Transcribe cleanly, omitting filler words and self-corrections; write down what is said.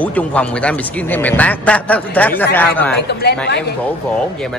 Chung phòng người ta bị skin thấy mẹ tát tát tát tát. Nghĩ sao mà em vỗ vỗ vậy mà.